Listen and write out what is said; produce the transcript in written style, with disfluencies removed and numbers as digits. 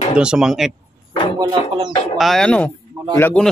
Doon sa Mangit. Kung wala pa lang Ah, ano? Laguna.